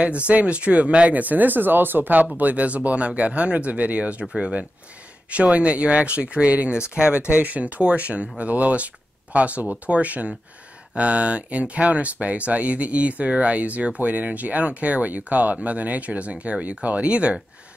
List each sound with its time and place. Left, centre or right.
0.0 s speech: right
4.3 s speech: centre
5.3 s speech: right